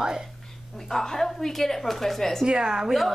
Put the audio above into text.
I hope we get it for Christmas. Yeah, we hope.